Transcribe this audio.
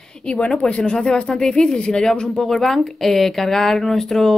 Y bueno, pues se nos hace bastante difícil si no llevamos un power bank cargar nuestro